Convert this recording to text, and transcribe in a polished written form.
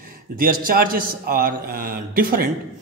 Their charges are different.